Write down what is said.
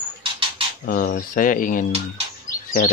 Saya ingin share.